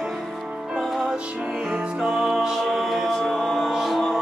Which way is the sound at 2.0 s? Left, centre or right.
Centre.